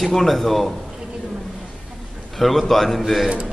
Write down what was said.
피곤해서 별것도 아닌데.